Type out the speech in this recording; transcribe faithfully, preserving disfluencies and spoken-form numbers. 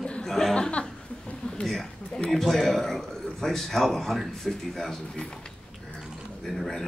Um, yeah. You play a, a place held a hundred fifty thousand people, and they never had